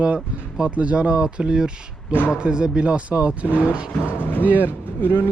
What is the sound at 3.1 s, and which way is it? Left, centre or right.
Speech, right.